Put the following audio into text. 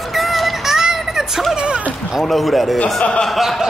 I don't know who that is.